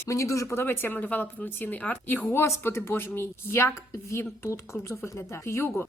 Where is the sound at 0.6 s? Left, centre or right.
Left.